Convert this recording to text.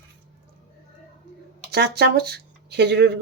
4 চামচ খেজুরের।